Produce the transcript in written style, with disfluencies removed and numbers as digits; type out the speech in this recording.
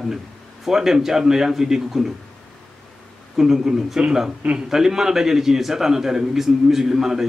Àdduna bi foo dem ci àdduna yaa ngi fay dégg kundum kundum kundum, fépp la am. Te li mën a dajale ci nit, seetaan na télé bi nga gis musique li mën a dajale.